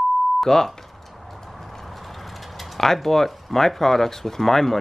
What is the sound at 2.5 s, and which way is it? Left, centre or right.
Speech, centre.